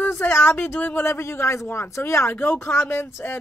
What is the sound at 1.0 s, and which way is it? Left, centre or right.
Speech, left.